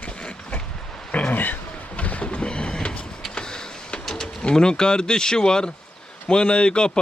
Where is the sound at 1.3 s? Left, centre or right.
Left.